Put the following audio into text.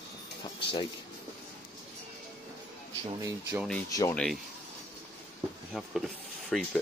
Fuck's sake. Johnny, Johnny, Johnny. We have got a free bit.